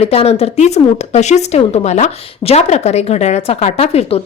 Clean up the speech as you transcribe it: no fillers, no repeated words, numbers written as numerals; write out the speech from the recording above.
त्यानंतर तीच मूठ तशीच ठेवून तुम्हाला ज्या प्रकारे घड्याळाचा काटा फिरतो.